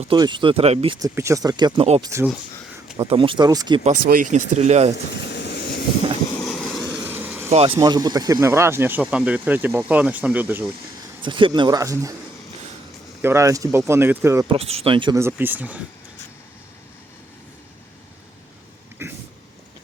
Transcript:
Жартують, що треба бігти під час ракетного обстрілу, потому что русские по своих не стреляют. Когось може бути хибне враження, що там, де відкриті балкони, що там люди живуть. Це хибне враження. Таке враження, що ті балкони відкрили, просто що нічого не заплісніло.